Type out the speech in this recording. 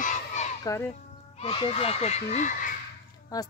care plătesc la copii. Asta.